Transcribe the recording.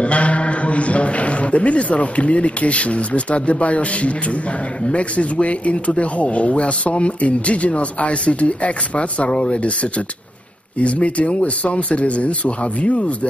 The Minister of Communications, Mr. Adebayo Shittu, makes his way into the hall where some indigenous ICT experts are already seated. He's meeting with some citizens who have used the